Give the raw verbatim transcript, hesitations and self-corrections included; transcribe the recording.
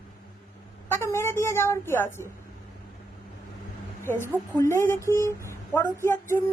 তাকে মেরে দিয়ে যাওয়ার কি আছে? ফেসবুক খুললেই দেখি পরকীয়ার জন্য।